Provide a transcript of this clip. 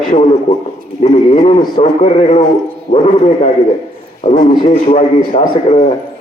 ಲಕ್ಷ್ಯವನ್ನು ಕೊಟ್ಟು ನಿಮಗೆ ಏನೇನು ಸೌಕರ್ಯಗಳು ಒದಗಬೇಕಾಗಿದೆ, ಅದು ವಿಶೇಷವಾಗಿ ಶಾಸಕರ.